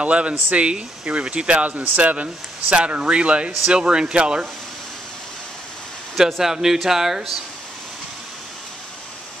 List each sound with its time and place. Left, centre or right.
0.0 s speech: right
6.4 s speech: centre